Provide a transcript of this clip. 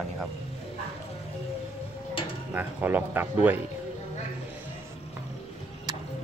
นี่ครับ นะ ขอลองตับด้วย